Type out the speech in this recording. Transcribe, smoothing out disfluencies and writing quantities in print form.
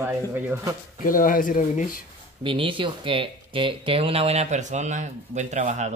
Digo yo. ¿Qué le vas a decir a Vinicio? Vinicio, que es una buena persona, buen trabajador.